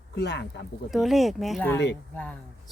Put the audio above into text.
คือล่างตามปกติ ตัวเลขไหม ตัวเลข ล่าง